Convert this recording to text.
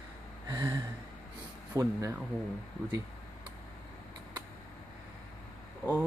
ฝุ่นนะ โอ้โห ดูดิ โอ้